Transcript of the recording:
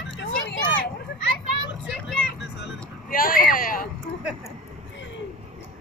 Chicken! I found chicken. Yeah.